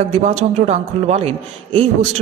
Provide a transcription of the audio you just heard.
দিবাচন্দ্র রাংখল বলেন, এই হোস্টেল।